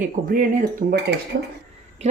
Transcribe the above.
ಕೊಬ್ಬರಿ ಎಣ್ಣೆ ಇದಕ್ಕೆ ತುಂಬ ಟೇಸ್ಟು.